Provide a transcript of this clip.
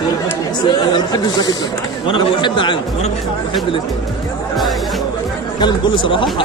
بس أنا ما بحبش الجاكيت ده. وأنا بحب عامر. وأنا بحب الاثنين. اتكلم بكل صراحة.